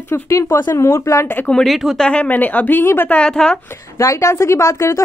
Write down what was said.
15% more plant accommodate होता है, मैंने अभी ही बताया था। राइट आंसर की बात करें तो।